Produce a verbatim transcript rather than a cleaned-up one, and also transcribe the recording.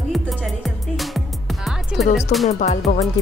तो चलिए चलते हैं। हाँ, तो दोस्तों मैं बाल भवन की।